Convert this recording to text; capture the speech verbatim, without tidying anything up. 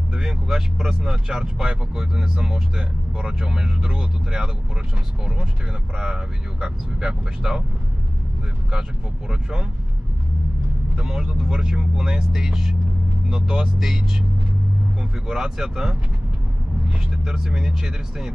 Да видим кога ще пръсна charge pipe, който не съм още поръчал. Между другото, трябва да го поръчам скоро. Ще ви направя видео, както ви бях обещал. Да ви покажа какво поръчвам. Да може да довършим поне stage, на този stage конфигурацията и ще търсим едни четиристотин.